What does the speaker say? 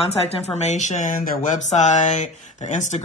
Contact information, their website, their Instagram.